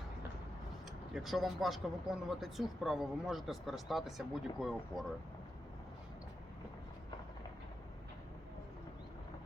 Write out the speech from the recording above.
Якщо вам важко виконувати цю вправу, ви можете скористатися будь-якою опорою.